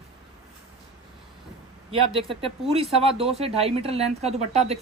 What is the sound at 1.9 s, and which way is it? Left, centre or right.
A woman's voice, centre.